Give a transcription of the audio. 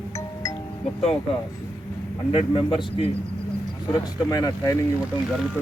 మొత్తం ఒక 100 మెంబర్స్కి సురక్షితమైన ట్రైనింగ్ ఇవ్వటం జరుగుతుంది.